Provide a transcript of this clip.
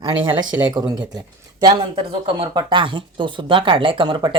आणि ह्याला शिलाई करून घेतलं आहे. त्यानंतर जो कमरपट्टा आहे तो सुद्धा काढला आहे. कमरपट्ट्या.